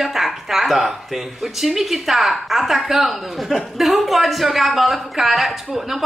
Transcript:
Ataque, tá? Tá, tem. O time que tá atacando não pode jogar a bola pro cara, tipo, não pode.